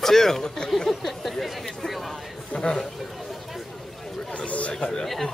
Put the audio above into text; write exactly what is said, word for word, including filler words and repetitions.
Too.